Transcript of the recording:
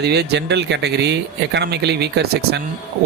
அதுவே general category, economically weaker section,